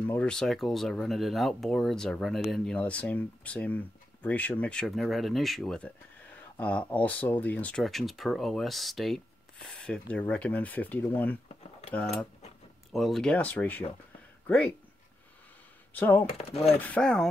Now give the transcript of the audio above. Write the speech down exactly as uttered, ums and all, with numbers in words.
Motorcycles, I run it in outboards, I run it in, you know, that same, same ratio mixture. I've never had an issue with it. Uh, also, the instructions per O S state, they recommend fifty to one uh, oil to gas ratio. Great. So what I found